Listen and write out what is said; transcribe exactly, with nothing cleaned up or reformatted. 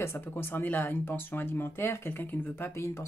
Ça peut concerner la, une pension alimentaire, quelqu'un qui ne veut pas payer une pension.